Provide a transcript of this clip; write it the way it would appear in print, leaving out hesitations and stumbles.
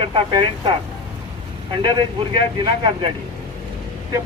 करता पेरंट्साक, under age भुरग्याक दिनाकात गाडी. ते.